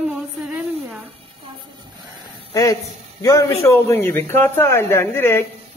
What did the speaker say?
Onu severim ya. Evet, görmüş olduğun gibi katı halden direkt.